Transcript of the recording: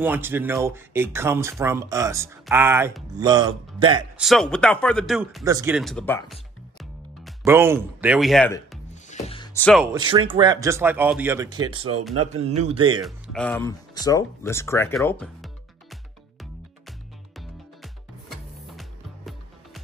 Want you to know it comes from us. I love that. So without further ado, let's get into the box. Boom, there we have it. So a shrink wrap, just like all the other kits, so nothing new there. So let's crack it open.